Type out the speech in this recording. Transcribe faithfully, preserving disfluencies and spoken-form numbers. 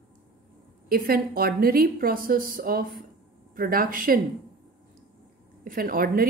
If an ordinary process of production, if an ordinary